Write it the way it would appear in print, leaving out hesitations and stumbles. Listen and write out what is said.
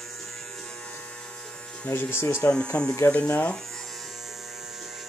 And as you can see, it's starting to come together now.